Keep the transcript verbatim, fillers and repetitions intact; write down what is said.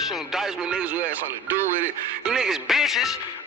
Shooting dice with niggas who had something to do with it. You niggas bitches.